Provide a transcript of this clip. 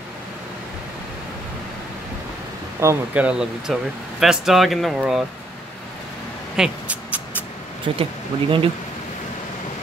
Oh my god, I love you, Toby. Best dog in the world. Hey, it's right there. What are you gonna do?